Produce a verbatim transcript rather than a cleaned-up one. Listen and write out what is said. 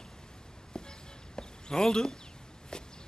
Ne oldu?